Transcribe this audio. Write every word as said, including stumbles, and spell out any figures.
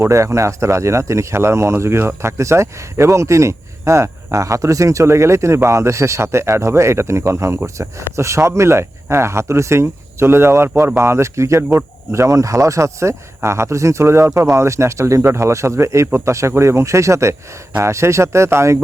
বোর্ডে এখন আসতে রাজি না, তিনি খেলার মনোযোগী হ- থাকতে চায় এবং তিনি হ্যাঁ হাতুড়ি সিং চলে গেলেই তিনি বাংলাদেশের সাথে অ্যাড হবে, এটা তিনি কনফার্ম করছে। তো সব মিলায় হ্যাঁ হাতুড়ি সিং চলে যাওয়ার পর বাংলাদেশ ক্রিকেট বোর্ড যেমন ঢালাও সাজছে, হাতুড়ি সিং চলে যাওয়ার পর বাংলাদেশ ন্যাশনাল টিমটা ঢালাও সাজবে এই প্রত্যাশা করি। এবং সেই সাথে সেই সাথে তামিম।